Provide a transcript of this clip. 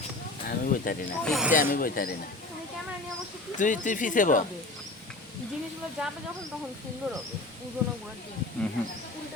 আমি বইতারি না, পিছে আমি বইতারি না। তুমি ক্যামেরা নিয়ে বসে। তুই পিছে বল। জিনিসগুলো যাবে যখন তখন সুন্দর হবে, উজোনা ঘোরার জন্য। হুম।